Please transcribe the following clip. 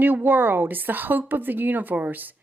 New world is the hope of the universe.